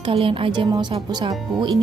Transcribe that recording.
Kalian aja mau sapu-sapu, ini.